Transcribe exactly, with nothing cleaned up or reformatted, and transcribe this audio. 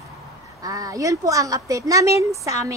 Uh, yun po ang update namin sa aming